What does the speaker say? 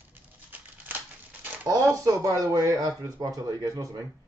Also, by the way, after this box, I'll let you guys know something.